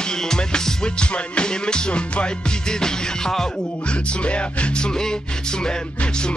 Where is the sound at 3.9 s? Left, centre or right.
Left.